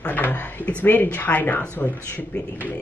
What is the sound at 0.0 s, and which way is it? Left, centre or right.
Drawer open or close, left.